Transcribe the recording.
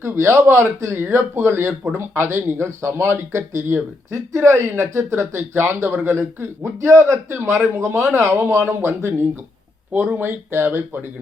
வியாபாரத்தில் இழப்புகள் ஏற்படும். அதை நீங்கள் சமாளிக்க தெரிய வேண்டும். சித்திரை நட்சத்திரத்தை சார்ந்தவர்களுக்கு உத்தியோகத்தில் மறைமுகமான அவமானம் வந்து நீங்கும். பொறுமை தேவைப்படுகின்றது.